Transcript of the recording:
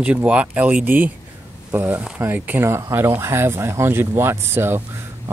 100 watt LED, but I don't have 100 watts, so.